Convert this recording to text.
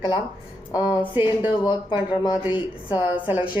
இருக்கலாம். சேர்ந்து ஒர்க் பண்ணுற மாதிரி சில விஷயம்.